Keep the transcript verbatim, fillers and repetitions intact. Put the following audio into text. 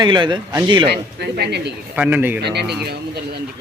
Kilo இது? அஞ்சு kilo? பன்னெண்டு கிலோ. பன்னெண்டு கிலோ. பன்னெண்டு கிலோ முதல்ல.